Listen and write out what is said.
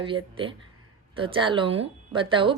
આવીએ તે. તો ચાલો હું બતાવું.